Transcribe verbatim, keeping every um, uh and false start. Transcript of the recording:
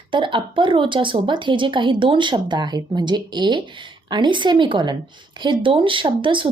तर अप्पर रोच्या सोबत हे जे काही दोन शब्द आहेत, म्हणजे ए आणि सेमिकॉलन, हे दोन शब्द.